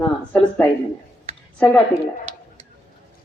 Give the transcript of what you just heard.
ಸಲ್ಲಿಸ್ತಾ ಇದ್ದೇನೆ. ಸಂಗಾತಿಗಳ.